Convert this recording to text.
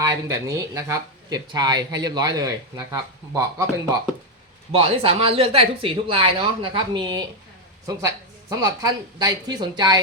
ายเป็นแบบนี้นะครับ เก็บชายให้เรียบร้อยเลยนะครับ เบาะก็เป็นเบาะ เบาะที่สามารถเลือกได้ทุกสีทุกลายเนาะนะครับ มี สงสัยสำหรับท่านใดที่สนใจ